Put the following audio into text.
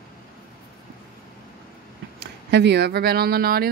Have you ever been on the naughty